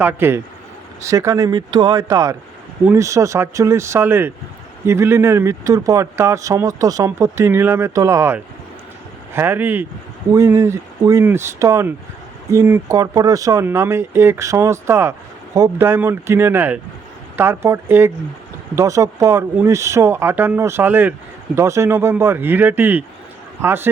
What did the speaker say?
তাকে। সেখানে মৃত্যু হয় তার। 1947 সালে ইভলিনের মৃত্যুর পর তার সমস্ত সম্পত্তি নিলামে তোলা হয়। Harry Winston incorporation নামে এক সংস্থা হোপ ডায়মন্ড কিনে নেয়। তারপর এক দশক পর 1958 সালের 10ই নভেম্বর হিরেটি আসে।